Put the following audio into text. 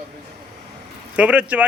Kıbrısçı.